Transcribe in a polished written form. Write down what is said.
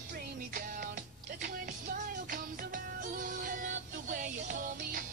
Bring me down. That's when your smile comes around. Ooh, I love the way you hold me.